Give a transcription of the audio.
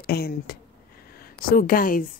End. So guys,